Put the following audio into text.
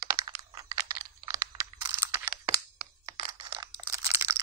(no speech)